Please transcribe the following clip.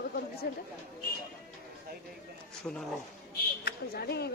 কম্পিটিশনটা? সোনালি। জানি।